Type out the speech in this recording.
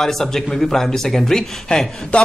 Subject में भी primary secondary है। तो।